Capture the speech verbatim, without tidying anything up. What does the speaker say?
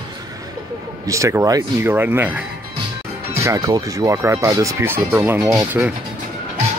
You just take a right and you go right in there. It's kind of cool because you walk right by this piece of the Berlin Wall too.